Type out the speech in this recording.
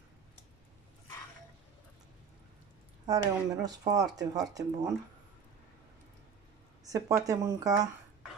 Are un miros foarte, foarte bun. Se poate mânca.